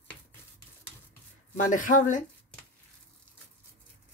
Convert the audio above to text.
Manejable.